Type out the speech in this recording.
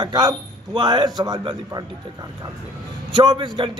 काम हुआ है समाजवादी पार्टी के कार्यकाल में। 24 घंटे।